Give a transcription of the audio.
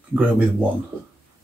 Congruent with 1.